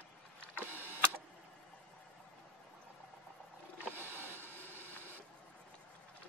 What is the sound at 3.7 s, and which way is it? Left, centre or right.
Boat, right.